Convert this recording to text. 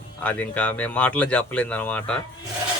అది ఇంకా మేము మాటలో చెప్పలేదు అనమాట.